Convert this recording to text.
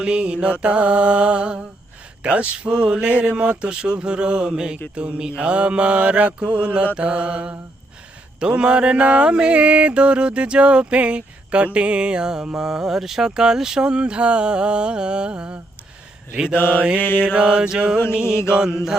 মলিনতা, কাশফুলের মতো শুভ্র মেঘ তুমি আমার আকুলতা। তোমার নামে দরুদ জপে কাটে আমার সকাল সন্ধ্যা, হৃদয়ের রজনীগন্ধা।